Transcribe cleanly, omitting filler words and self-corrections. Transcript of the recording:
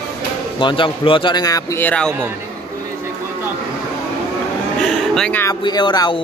Moncong blocok ning apike ra umum. Ning apike ora.